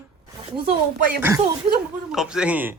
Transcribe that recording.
무서워 오빠 얘 무서워. 표정 봐, 표정 봐. 겁쟁이.